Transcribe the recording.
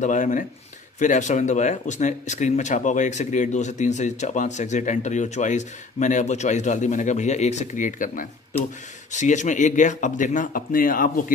दबाया मैंने, फिर F7 दबाया, उसने स्क्रीन में छापा होगा 1 से क्रिएट, 2 से 3 से 5 से exit, enter your choice. मैंने अब वो चॉइस डाल दी, मैंने कहा भैया 1 से क्रिएट करना है, तो CH में 1 गया। अब देखना अपने आप वो।